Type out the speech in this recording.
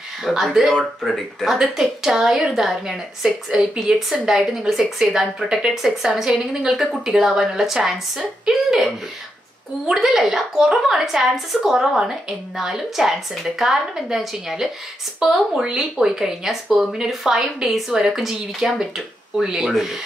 അത് തെറ്റായ ഒരു ധാരണയാണ്. സെക്സ് പീരിയഡ്സ് ഉണ്ടായിട്ട് നിങ്ങൾ സെക്സ് ചെയ്താൽ, അൺപ്രൊട്ടക്റ്റഡ് സെക്സ് ആണ് ചെയ്യണമെങ്കിൽ നിങ്ങൾക്ക് കുട്ടികളാവാനുള്ള ചാൻസ് ഉണ്ട്. കൂടുതലല്ല, കുറവാണ്, ചാൻസസ് കുറവാണ്, എന്നാലും ചാൻസ് ഉണ്ട്. കാരണം എന്താണെന്ന് വെച്ച് കഴിഞ്ഞാൽ സ്പേം ഉള്ളിൽ പോയി കഴിഞ്ഞാൽ സ്പേമിന് ഒരു 5 days വരെയൊക്കെ ജീവിക്കാൻ പറ്റും ഉള്ളിൽ.